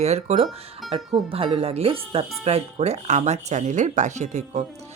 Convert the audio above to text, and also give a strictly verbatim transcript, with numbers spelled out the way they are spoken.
করো, আর খুব ভালো লাগলে সাবস্ক্রাইব করে আমার চ্যানেলের পাশে থেকো।